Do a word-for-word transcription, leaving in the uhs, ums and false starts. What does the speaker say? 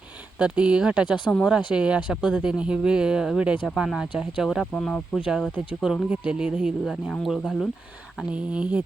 तर ती घटाच्या समोर असे अशा पद्धतीने ही वे विड्याच्या पानाच्या ह्याच्यावर आपण पूजा त्याची करून घेतलेली, दही दुधाने आंघोळ घालून. आणि हे.